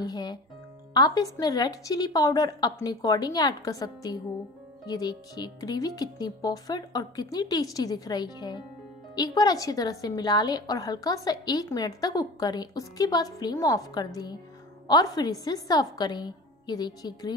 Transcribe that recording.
है। आप इसमें red chilli powder अपने अकॉर्डिंग ऐड कर सकती हो। ये देखिए ग्रेवी कितनी परफेक्ट और कितनी टेस्टी दिख रही है। एक बार अच्छी तरह से मिला लें और हल्का सा 1 मिनट तक कुक करें। उसके बाद फ्लेम ऑफ कर दें और फिर इसे सर्व करें। ये देखिए ग्रेवी।